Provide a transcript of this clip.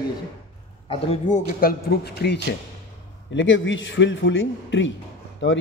છે. આ તમે જુઓ કે કલ્પવૃક્ષ ટ્રી છે, એટલે કે વિશ ફુલફિલિંગ ટ્રી. તમારી.